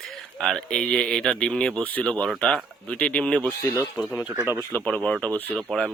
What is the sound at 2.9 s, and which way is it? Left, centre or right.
Speech, centre.